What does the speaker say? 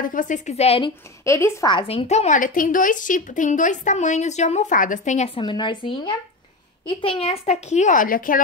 Que vocês quiserem, eles fazem. Então, olha, tem dois tipos, tem dois tamanhos de almofadas. Tem essa menorzinha e tem esta aqui, olha, que ela